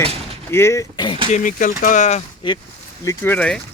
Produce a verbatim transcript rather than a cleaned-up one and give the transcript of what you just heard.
ये केमिकल का एक लिक्विड है।